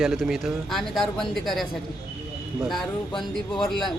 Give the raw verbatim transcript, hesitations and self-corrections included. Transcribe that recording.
आले तुम्ही इथं? आम्ही दारूबंदी करायसाठी. बरं. दारूबंदी वरला.